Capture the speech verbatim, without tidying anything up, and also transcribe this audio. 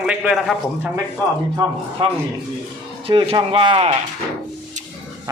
เล็กด้วยนะครับ ผมช่างเล็กก็มีช่องช่อง ชื่อช่องว่า